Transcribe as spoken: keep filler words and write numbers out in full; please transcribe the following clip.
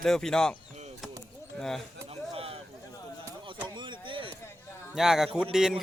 เด้อพี่น้อง นะ เอาสองมือนี่ติ หญ้ากับขุดดิน.